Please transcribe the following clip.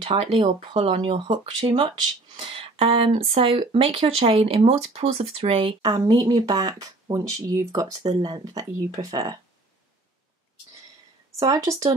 tightly or pull on your hook too much. So make your chain in multiples of 3 and meet me back once you've got to the length that you prefer. So I've just done